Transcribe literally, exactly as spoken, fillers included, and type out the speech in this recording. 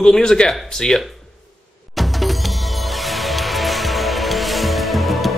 Music app. See ya.